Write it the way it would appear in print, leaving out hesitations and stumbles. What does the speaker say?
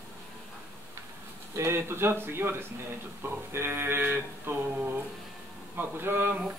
じゃあ次はですね、ちょっと、まあ、こちらも。